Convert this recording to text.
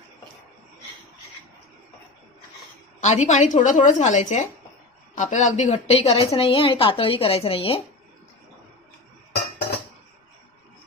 आधी पाणी थोडं थोडंच घालायचंय, आपल्याला अगदी घट्टही करायचं नाहीये आणि पातळही करायचं नाहीये.